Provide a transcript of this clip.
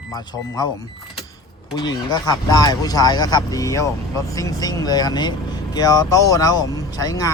มาชมครับผม ผู้หญิงก็ขับได้ผู้ชายก็ขับดีครับผมรถซิ่งซิ่งเลยคันนี้เกียร์ออโต้นะครับผมใช้งาน